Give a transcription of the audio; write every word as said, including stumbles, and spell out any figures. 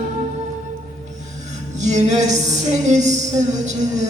Yine seni seveceğim.